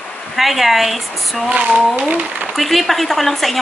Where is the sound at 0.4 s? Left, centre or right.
Centre.